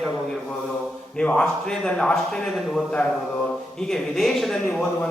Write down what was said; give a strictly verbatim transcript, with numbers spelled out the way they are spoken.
ಹೋಗಿರ್ಬೋದು, ನೀವು ಆಸ್ಟ್ರೇಲಿಯಾದಲ್ಲಿ ಆಸ್ಟ್ರೇಲಿಯಾದಲ್ಲಿ ಓದ್ತಾ ಇರ್ಬೋದು. ಹೀಗೆ ವಿದೇಶದಲ್ಲಿ ಓದುವಂಥ.